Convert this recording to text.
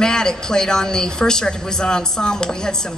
Played on the first record was an ensemble. We had some